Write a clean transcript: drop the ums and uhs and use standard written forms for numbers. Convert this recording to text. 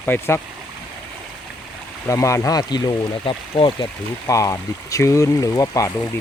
ไปสัก ประมาณ 5 กิโลนะครับ ก็จะถึงป่าดิบชื้น หรือว่าป่าดงดิบ